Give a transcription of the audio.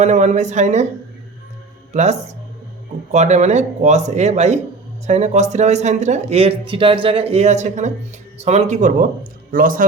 মানে one by sine A plus cot A মানে cos A by sine A, cos theta by sine theta। এর থিটার জায়গায় এ আছে এখানে, সমান কি করব? লসা।